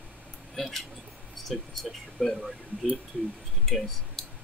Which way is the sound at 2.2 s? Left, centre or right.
Centre.